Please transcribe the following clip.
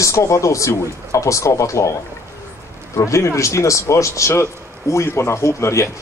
S'ka Badovci ujë, apo s'ka Batllava. Problemi i Prishtinës është që uji po na hup në rrjet.